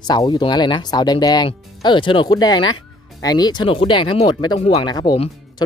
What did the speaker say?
เสาอยู่ตรงนั้นเลยนะเสาแดงๆโฉนดคุดแดงนะแปลงนี้โฉนดคุดแดงทั้งหมดไม่ต้องห่วงนะครับผม